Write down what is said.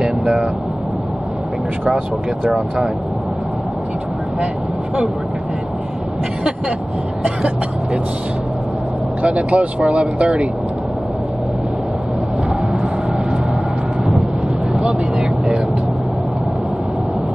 And fingers crossed we'll get there on time. Detour ahead. Road work ahead. It's cutting it close for 11:30. We'll be there. And